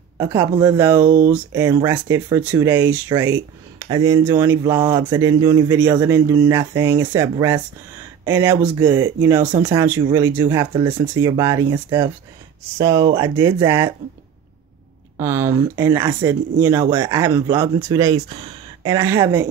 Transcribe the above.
A couple of those and rested for 2 days straight. I didn't do any vlogs. I didn't do any videos. I didn't do nothing except rest. And that was good. You know, sometimes you really do have to listen to your body and stuff. So I did that. And I said, you know what? I haven't vlogged in 2 days. And I haven't,